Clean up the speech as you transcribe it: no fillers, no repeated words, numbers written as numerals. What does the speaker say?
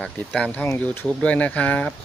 ฝากติดตามช่อง YouTube ด้วยนะครับ